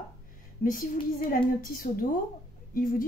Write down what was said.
Mais si vous lisez la notice au dos, il vous dit